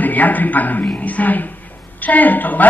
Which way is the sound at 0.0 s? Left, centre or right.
Left.